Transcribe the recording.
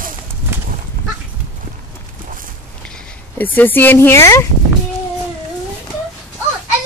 Is Sissy in here? Yeah. Oh,